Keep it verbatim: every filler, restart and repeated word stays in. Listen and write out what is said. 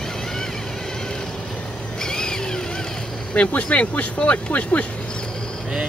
Meng, push, Meng, push forward, push, push. Meng.